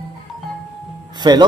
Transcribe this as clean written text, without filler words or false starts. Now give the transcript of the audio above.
Film.